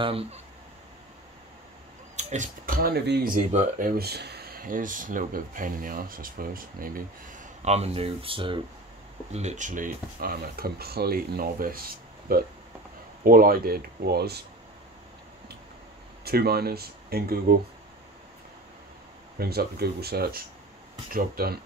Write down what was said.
It's kind of easy, but it is a little bit of a pain in the ass, I suppose, maybe. I'm a noob, so literally I'm a complete novice, but all I did was 2Miners in Google, brings up the Google search, job done.